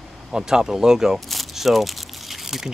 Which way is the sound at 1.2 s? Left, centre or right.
Centre.